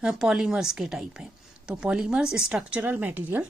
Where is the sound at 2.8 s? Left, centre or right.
Centre.